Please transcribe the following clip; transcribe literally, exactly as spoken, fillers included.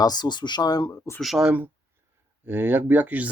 Usłyszałem, usłyszałem jakby jakiś